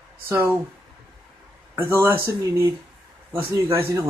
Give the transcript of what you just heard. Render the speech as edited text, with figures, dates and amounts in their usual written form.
So, the lesson you guys need to